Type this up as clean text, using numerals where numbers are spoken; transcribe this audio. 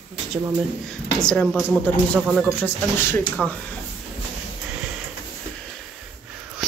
Zobaczcie, mamy zręba zmodernizowanego przez Elszyka.